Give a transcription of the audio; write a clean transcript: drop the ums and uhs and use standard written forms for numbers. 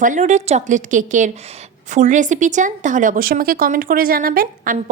Overloaded chocolate কেকের ফুল recipe চান তাহলে অবশ্যই আমাকে কমেন্ট করে জানাবেন। আমি।